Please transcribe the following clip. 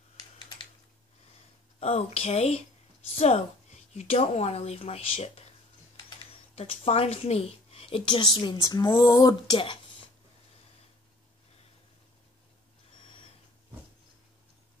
Okay, so you don't want to leave my ship. That's fine with me. It just means more death.